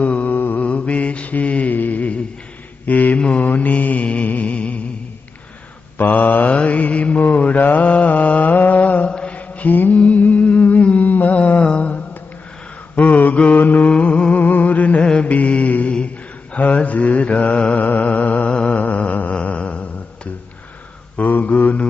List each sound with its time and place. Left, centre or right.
0.0 s mantra: left
0.6 s mantra: left
5.9 s mantra: left
9.9 s a sound: left
12.9 s mantra: left
13.8 s music: left
14.4 s a sound: left
15.0 s mantra: left
21.2 s mantra: left